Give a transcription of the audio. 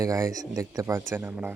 Guys দেখতে পাচ্ছেন আমরা।